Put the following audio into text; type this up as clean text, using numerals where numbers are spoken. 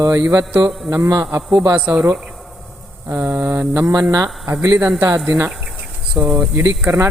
ಇವತ್ತು ನಮ್ಮ ಅಪ್ಪು ಬಾಸ್ ಅವರು ನಮ್ಮನ್ನು ಅಗಲಿದಂತಹ ದಿನ. ಸೊ ಇಡೀ ಕರ್ನಾಟಕ.